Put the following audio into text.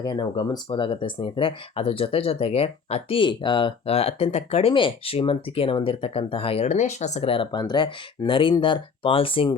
ನಾವು ಗಮನಿಸ್ಬೋದಾಗತ್ತೆ ಸ್ನೇಹಿತರೆ. ಅದ್ರ ಜೊತೆ ಜೊತೆಗೆ ಅತ್ಯಂತ ಕಡಿಮೆ ಶ್ರೀಮಂತಿಕೆಯನ್ನು ಹೊಂದಿರತಕ್ಕಂತಹ ಎರಡನೇ ಶಾಸಕರು ಯಾರಪ್ಪ ಅಂದರೆ ನರೀಂದರ್ ಪಾಲ್ ಸಿಂಗ್.